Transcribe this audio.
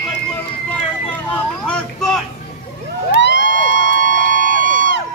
By blowing the fireball off of her foot.